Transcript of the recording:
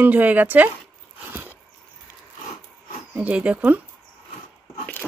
Change হয়ে গেছে, এই যে দেখুন।